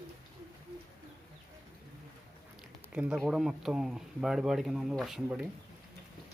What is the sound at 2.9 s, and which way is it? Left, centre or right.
Speech, centre.